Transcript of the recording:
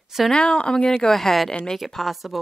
So now I'm going to go ahead and make it possible.